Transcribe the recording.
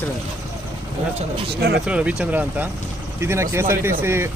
ನನ್ನ ಹೆಸರು ರವಿಚಂದ್ರ ಅಂತ. ಈ ದಿನ KSRTC.